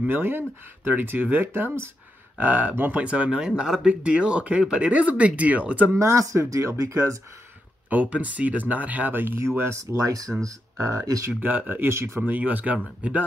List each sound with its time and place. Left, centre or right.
0.0 s speech: right
5.9 s speech: right
7.9 s speech: right
10.0 s speech: right
10.8 s speech: right
11.4 s speech: right
11.9 s speech: right
12.2 s speech: right